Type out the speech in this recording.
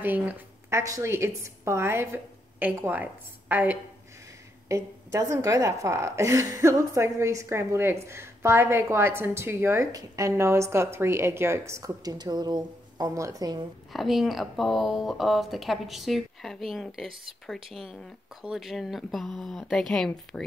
Actually, it's 5 egg whites. It doesn't go that far. It looks like 3 scrambled eggs. 5 egg whites and 2 yolk, and Noah's got 3 egg yolks cooked into a little omelette thing. Having a bowl of the cabbage soup. Having this protein collagen bar. They came free.